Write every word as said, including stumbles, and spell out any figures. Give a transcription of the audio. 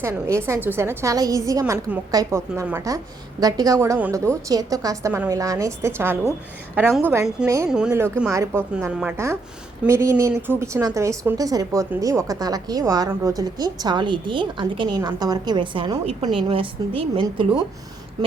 వేసాను చూసాను, చాలా ఈజీగా మనకి ముక్క అయిపోతుంది అనమాట. గట్టిగా కూడా ఉండదు. చేత్తో కాస్త మనం ఇలా అనేస్తే చాలు, రంగు వెంటనే నూనెలోకి మారిపోతుంది అనమాట. మీరు నేను చూపించినంత వేసుకుంటే సరిపోతుంది. ఒక తలకి వారం రోజులకి చాలు ఇది. అందుకే నేను అంతవరకే వేసాను. ఇప్పుడు నేను వేస్తుంది మెంతులు.